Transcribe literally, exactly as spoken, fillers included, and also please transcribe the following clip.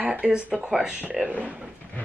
That is the question.